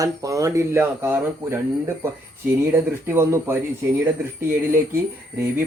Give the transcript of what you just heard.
പാടില്ല. കാരണം ശനിയുടെ ദൃഷ്ടി വന്നു. ശനിയുടെ ദൃഷ്ടി ഏഴിലേക്ക്, രവി.